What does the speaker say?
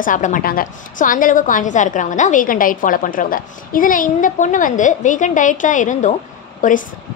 சாப்பிட மாட்டாங்க. ஸோ அந்தளவுக்கு கான்ஷியஸாக இருக்கிறவங்க தான் vegan diet follow பண்ணுறவங்க. இதில் இந்த பொண்ணு வந்து வேகன் டயட்டில் இருந்தும் ஒரு